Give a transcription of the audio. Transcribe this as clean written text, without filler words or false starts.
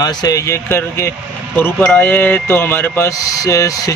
से ये करके और ऊपर आए तो हमारे पास।